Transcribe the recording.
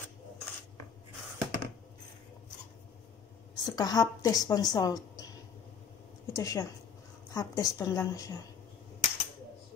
Saka half teaspoon salt. Ito siya. Half teaspoon lang siya.